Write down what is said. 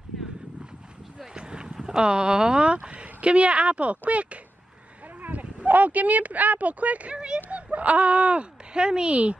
Aw, give me an apple, quick. I don't have it. Oh, give me an apple, quick. There is a Oh, Penny.